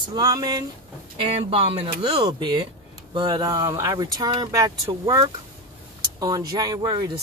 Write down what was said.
Slumming and bumming a little bit, but I returned back to work on January the